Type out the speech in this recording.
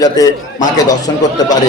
যাতে মাকে দর্শন করতে পারে।